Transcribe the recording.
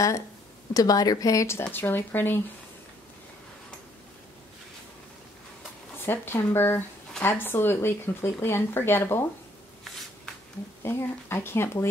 That divider page, that's really pretty. September, absolutely, completely unforgettable. Right there. I can't believe.